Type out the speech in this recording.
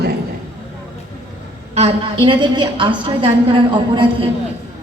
আর এনাদেরকে আশ্রয় দান করার অপরাধে।